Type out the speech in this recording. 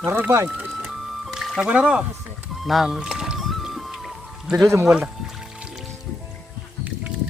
নারক ভাই, থাকবেন আরো? না, দেখেছি মোবাইলটা।